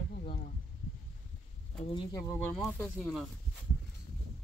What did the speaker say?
Usando lá. A Juninho quebrou agora uma pecinha lá.